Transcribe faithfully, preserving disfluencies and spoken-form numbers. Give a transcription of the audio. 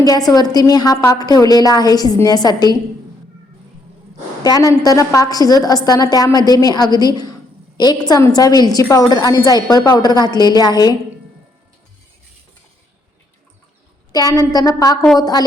गॅसवरती मी हा पाक ठेवलेला आहे शिजण्यासाठी. त्यानंतर पाक शिजत असताना त्यामध्ये मी अगदी एक चमचा वेलची पावडर आणि जायफळ पावडर घातलेली आहे. त्यानंतर पाक होत आले.